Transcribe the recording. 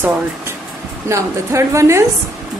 Salt. Now the third one is